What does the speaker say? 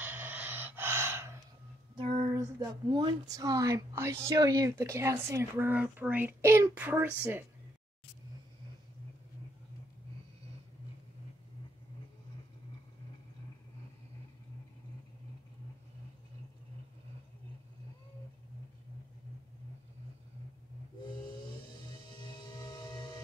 There's that one time I show you the Cass Scenic Railroad Parade in person.